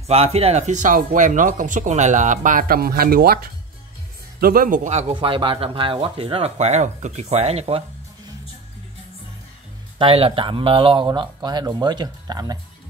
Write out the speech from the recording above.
Và phía đây là phía sau của em nó, công suất con này là 320W. Đối với một con Accuphase 320W thì rất là khỏe rồi, cực kỳ khỏe nha các bác. Đây là trạm loa của nó, có hết đồ mới chưa? Trạm này.